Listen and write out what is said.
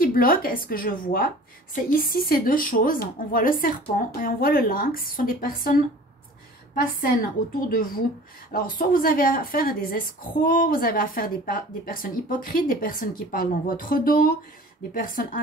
Qui bloque, est-ce que je vois? C'est ici ces deux choses. On voit le serpent et on voit le lynx. Ce sont des personnes pas saines autour de vous. Alors, soit vous avez affaire à des escrocs, vous avez affaire à des personnes hypocrites, des personnes qui parlent dans votre dos, des personnes